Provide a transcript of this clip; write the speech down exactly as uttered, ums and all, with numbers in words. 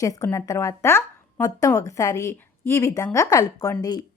చేసుకున్న తర్వాత మొత్తం ఒకసారి ఈ విధంగా కలుపుకోండి.